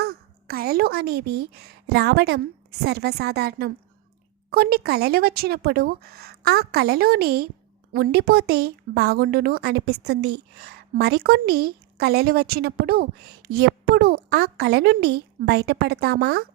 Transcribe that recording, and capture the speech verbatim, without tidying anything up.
కలలు అనేవి రావడం సర్వసాధారణం. కొన్ని కలలు వచ్చినప్పుడు ఆ కలలోనే ఉండిపోతే బాగుండును అనిపిస్తుంది. మరికొన్ని కలలు వచ్చినప్పుడు ఎప్పుడు ఆ కల నుండి బయటపడతామా?